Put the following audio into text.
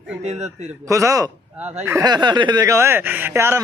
380 रुपया। खुश हो? हाँ भाई। अरे देखो भाई यार।